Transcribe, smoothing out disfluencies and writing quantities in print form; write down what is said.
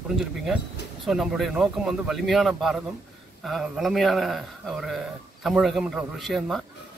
புரிஞ்சிருப்பீங்க. So நம்மளுடைய நோக்கம் வந்து வலிமையான பாரதம், வளமையான ஒரு தமிழகம்ன்ற ஒரு விஷயந்தான்.